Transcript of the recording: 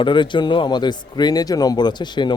অর্ডারের জন্য আমাদের স্ক্রিনে যে নম্বর আছে সেই।